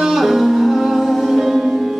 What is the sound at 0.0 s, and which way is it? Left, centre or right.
Music, centre.